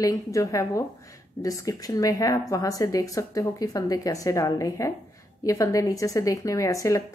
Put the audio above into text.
Link जो है वो डिस्क्रिप्शन में है, आप वहां से देख सकते हो कि फंदे कैसे डालने हैं। ये फंदे नीचे से देखने में ऐसे लगते।